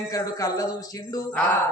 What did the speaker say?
శంకరుడు కళ్ళ చూసిండు.